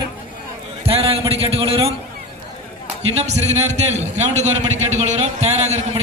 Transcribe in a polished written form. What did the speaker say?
தயாராகும்படி கேட்டுக்கொள்கிறோம். இன்னும் சிறிது நேரத்தில் கிரவுண்டுக்கு வரும்படி கேட்டுக்கொள்கிறோம். தயாராக இருக்கும்படி.